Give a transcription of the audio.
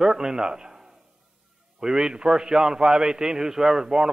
Certainly not. We read in 1 John 5:18, whosoever is born of